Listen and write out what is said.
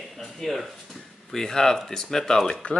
And here we have this metallic.